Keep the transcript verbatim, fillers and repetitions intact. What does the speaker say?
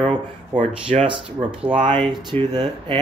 or just reply to the ad.